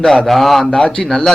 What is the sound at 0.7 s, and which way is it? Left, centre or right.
Speech, left.